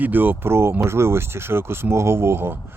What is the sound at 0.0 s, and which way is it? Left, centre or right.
Speech, right.